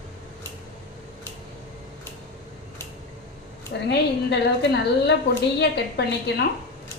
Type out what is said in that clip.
பாருங்க, இந்த அளவுக்கு நல்லா பொடியாக கட் பண்ணிக்கணும்.